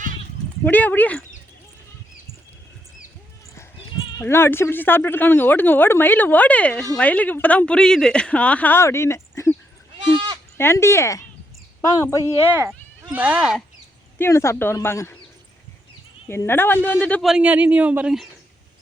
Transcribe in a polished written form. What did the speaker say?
முடியா முடியா, எல்லாம் அடிச்சு பிடிச்சி சாப்பிட்டுட்டு இருக்கானுங்க. ஓடுங்க ஓடு மயில் ஓடு. மயிலுக்கு இப்போ தான் புரியுது ஆஹா அப்படின்னு. ஏண்டியே வாங்க போய் தீவனம் சாப்பிட்டு வரும்பாங்க. என்னடா வந்து வந்துட்டு போகிறீங்க அப்படின்னு இவன் பாருங்க.